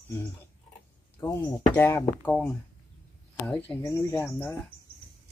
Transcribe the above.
Ừ. Có một cha một con ở trên cái núi Ram đó.